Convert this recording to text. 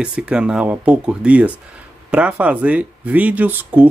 Esse canal há poucos dias para fazer vídeos curtos.